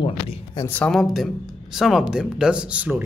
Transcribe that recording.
Only, and some of them does slow.